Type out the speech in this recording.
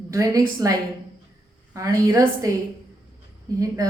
Drainage line आणि रस्ते हे.